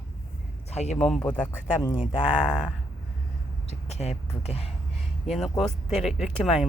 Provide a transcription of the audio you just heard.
자기 몸보다 크답니다. 이렇게 예쁘게. 얘는 꽃대를 이렇게 많이.